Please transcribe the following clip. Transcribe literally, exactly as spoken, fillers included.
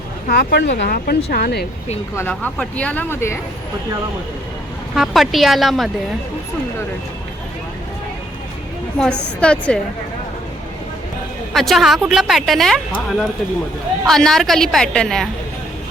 हा पण बघा, हा पण छान आहे पिंकवाला. हा पटियालामध्ये आहे. पटियालामध्ये. हा पटियालामध्ये आहे. खूप सुंदर आहे. मस्तच आहे. अच्छा, हा कुठला पॅटर्न आहे? हा अनारकलीमध्ये आहे. अनारकली पॅटर्न आहे.